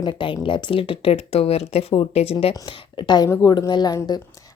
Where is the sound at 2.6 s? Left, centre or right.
Left.